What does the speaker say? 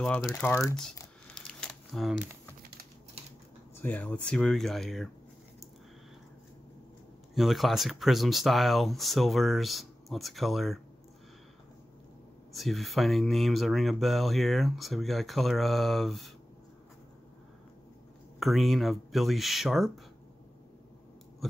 A lot of their cards. So yeah, let's see what we got here. You know, the classic Prizm style, silvers, lots of color. Let's see if we find any names that ring a bell here. Looks like we got a color of green of Billy Sharp. Looks